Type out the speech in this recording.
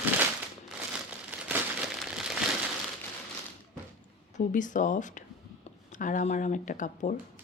খুবই সফট, আরাম আরাম একটা কাপড়।